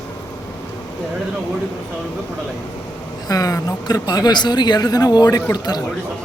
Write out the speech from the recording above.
2 ದಿನ ಓಡಿ ಸೌಲಭ್ಯ ಕೊಡಲಾಗಿದೆ. ನೌಕರ ಭಾಗವಹಿಸೋರಿಗೆ 2 ದಿನ ಓಡಿ ಕೊಡ್ತಾರೆ.